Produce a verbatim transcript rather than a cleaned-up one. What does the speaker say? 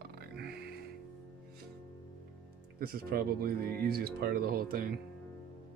Fine. This is probably the easiest part of the whole thing.